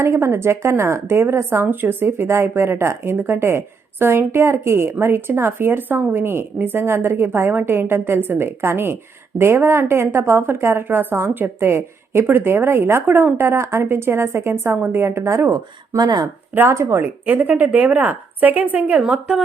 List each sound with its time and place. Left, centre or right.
0.0 s a woman's voice: right
13.1 s a woman's voice: right
16.6 s speech: right